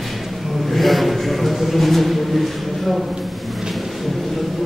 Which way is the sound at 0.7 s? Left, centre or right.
Centre.